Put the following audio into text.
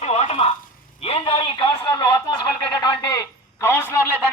ఓటమా? ఏందో ఈ కౌన్సిలర్లు ఒత్తాసు పలికేటటువంటి కౌన్సిలర్లే.